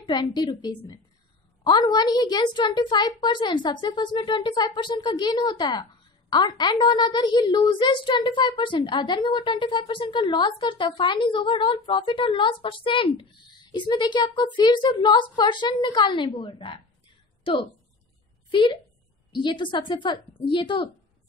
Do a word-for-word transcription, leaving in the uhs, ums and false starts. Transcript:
Twenty rupees में। On one he gains twenty five percent, सबसे first में twenty five percent का gain होता है। On and on other he loses twenty five percent, other में वो twenty five percent का लॉस करता है। Find his overall profit और लॉस परसेंट। इसमें देखिए आपको फिर से लॉस परसेंट निकालने बोल रहा है। तो फिर ये तो सबसे ये तो।